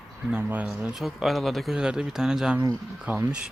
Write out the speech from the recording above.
Yunan bayrakları. Çok aralarda köşelerde bir tane cami kalmış.